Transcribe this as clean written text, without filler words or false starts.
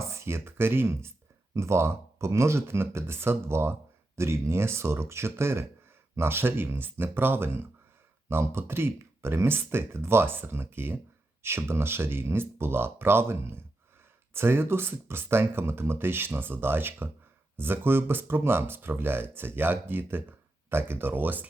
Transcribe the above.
Нас є така рівність. 2 помножити на 52 дорівнює 44. Наша рівність неправильна. Нам потрібно перемістити два сірники, щоб наша рівність була правильною. Це є досить простенька математична задачка, з якою без проблем справляються як діти, так і дорослі.